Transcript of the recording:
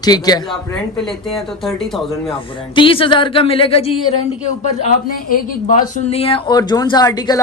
ठीक है। आप रेंट पे लेते हैं तो 30,000 में आपको रेंट 30,000 का मिलेगा जी ये रेंट के ऊपर। आपने एक एक बात सुननी है और जोन सा आर्टिकल।